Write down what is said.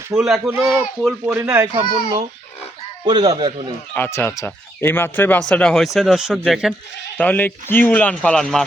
ফুল এখনো ফুল পরি নাই, সম্পূর্ণ পড়ে যাবে এখনই। আচ্ছা আচ্ছা, এই মাত্রই বাচ্চাটা হয়েছে দর্শক দেখেন, তাহলে কি উলান পালান।